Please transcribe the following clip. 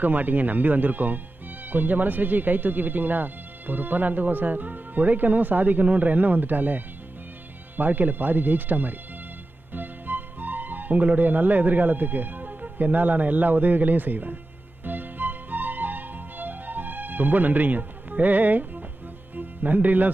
மாட்டீங்க நம்பி வந்திருக்கோம். கொஞ்சம் மனசு வச்சு கை தூக்கி விட்டீங்கன்னா பொறுப்பாக நடந்துக்குவோம் சார். உழைக்கணும் சாதிக்கணுன்ற எண்ணம் வந்துட்டாலே வாழ்க்கையில் பாதி ஜெயிச்சிட்டா மாதிரி. உங்களுடைய நல்ல எதிர்காலத்துக்கு என்னாலான எல்லா உதவிகளையும் செய்வேன். ரொம்ப நன்றிங்க. ஏய், நன்றிலாம்.